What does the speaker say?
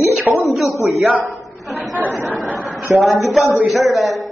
你瞅你就鬼样，是吧？你就办鬼事儿呗。